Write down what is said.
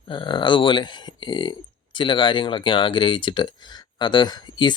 അതുപോലെ ചില കാര്യങ്ങളൊക്കെ ആഗ്രഹിച്ചിട്ട് അത് ഈ.